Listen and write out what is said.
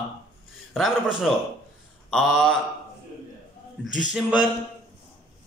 राम्रो प्रश्न हो। डिसेम्बर।